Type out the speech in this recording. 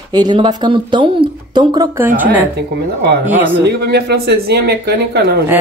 Ele não vai ficando tão, tão crocante, né? É, tem que comer na hora. Ó, não liga pra minha francesinha mecânica não, gente.